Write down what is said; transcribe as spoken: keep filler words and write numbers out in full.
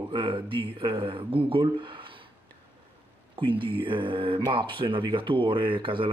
eh, di eh, Google, quindi eh, Maps, navigatore, casella.